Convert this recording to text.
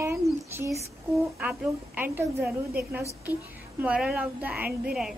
जिसको आप लोग एंड तक ज़रूर देखना, उसकी moral of the end भी रहेगा।